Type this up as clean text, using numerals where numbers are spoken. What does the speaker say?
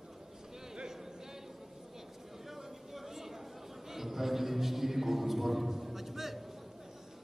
Татами 4, Golden Score.